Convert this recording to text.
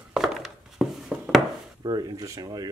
Very interesting. Wow, you